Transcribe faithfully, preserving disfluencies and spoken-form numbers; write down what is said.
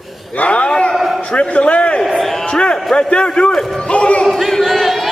Lock. Trip the leg. Trip. Right there. Do it.